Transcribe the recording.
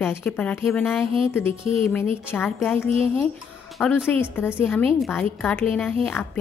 प्याज के पराठे बनाए हैं। तो देखिए, ये मैंने 4 प्याज लिए हैं और उसे इस तरह से हमें बारीक काट लेना है। आप